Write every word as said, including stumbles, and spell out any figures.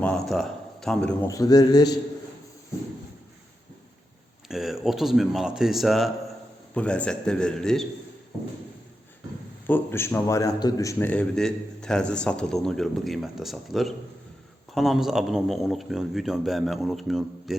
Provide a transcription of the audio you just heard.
Manata tam remontlu verilir. otuz min manata isə bu vəziyyətdə verilir. Bu düşmə variantı, düşmə evdir. Təcili satıldığına görə bu qiymətdə satılır. Kanalımıza abunə olmağı unutmayın, videonu bəyənməyi unutmayın.